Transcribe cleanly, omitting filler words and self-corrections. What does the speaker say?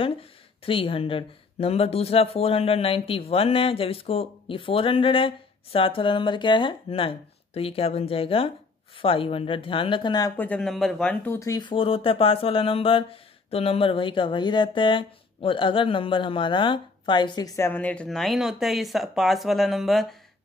300। Number दूसरा 491 है, जब इसको ये 400 है, साथ वाला नंबर क्या है 9, तो ये क्या बन जाएगा 500। ध्यान रखना है आपको, जब नंबर 1 2 3 4 होता है पास वाला नंबर तो नंबर वही का वही रहता है, और अगर नंबर हमारा 5 6 7 8 9 होता है ये पास वाला नंबर,